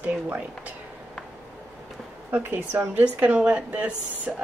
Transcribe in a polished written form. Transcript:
Stay white. Okay, so I'm just going to let this